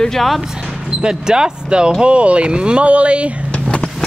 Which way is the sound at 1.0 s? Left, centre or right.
Centre.